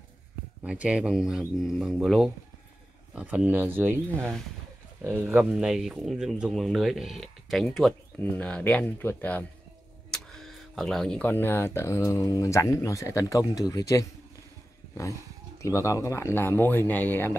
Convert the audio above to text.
Mái che bằng bờ lô. Ở phần dưới gầm này thì cũng dùng bằng lưới để tránh chuột đen, chuột hoặc là những con rắn nó sẽ tấn công từ phía trên. Đấy. Thì báo cáo với các bạn là mô hình này thì em đã.